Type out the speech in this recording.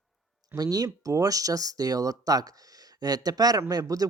Мені пощастило. Так, тепер ми будемо.